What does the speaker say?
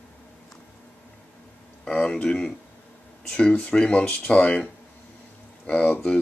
And in 2-3 months time, the